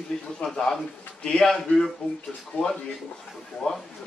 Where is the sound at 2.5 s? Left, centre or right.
Left.